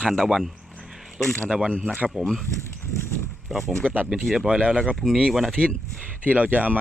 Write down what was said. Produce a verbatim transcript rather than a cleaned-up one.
ทานตะวัน ต้นทานตะวันนะครับผม ก็ผมก็ตัดเป็นที่เรียบร้อยแล้วแล้วก็พรุ่งนี้วันอาทิตย์ที่เราจะมา